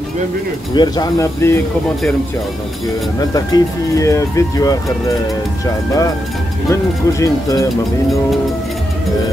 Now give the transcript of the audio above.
ويرجع لنا ب les commentaires نتاعو. Donc نلتقي في فيديو آخر ان شاء الله من كوجينة مامينو.